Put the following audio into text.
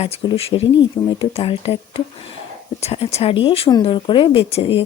কাজগুলো সেরে নিই, তুমি একটু তালটা একটু ছাড়িয়ে সুন্দর করে বেছে ইয়ে।